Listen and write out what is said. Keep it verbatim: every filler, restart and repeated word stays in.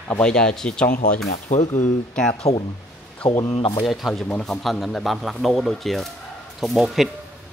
អ្វីដែលជាចុងក្រោយសម្រាប់ធ្វើគឺការ tune tune ដើម្បីឲ្យត្រូវជាមួយនឹង component ដែលបានផ្លាស់ប្ដូរដូចជា turbo kit។